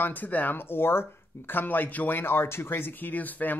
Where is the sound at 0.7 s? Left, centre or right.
Left.